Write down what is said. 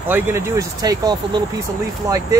All you're gonna do is just take off a little piece of leaf like this.